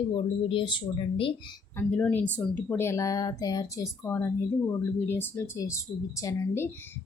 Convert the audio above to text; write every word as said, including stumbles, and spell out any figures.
Old videos చూడండి. అందులో నేను సొంటి పొడి ఎలా తయారు చేసుకోవాలనేది ఓల్డ్ వీడియోస్లో చేసి చూపించానండి.